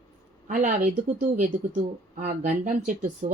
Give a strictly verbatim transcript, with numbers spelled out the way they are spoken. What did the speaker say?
అలా వెదుకుతూ వెదుకుతూ ఆ గంధం చెట్టు.